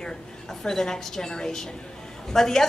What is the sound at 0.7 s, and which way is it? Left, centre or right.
A woman's voice, centre.